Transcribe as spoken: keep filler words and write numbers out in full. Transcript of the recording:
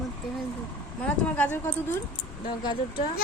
মানে তোমার গাজর কত দূর? দাও গাজরটা।